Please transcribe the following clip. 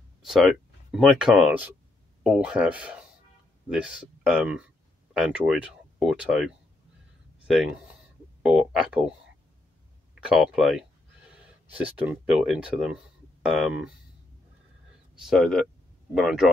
So my cars all have this Android Auto thing or Apple CarPlay system built into them, so that when I'm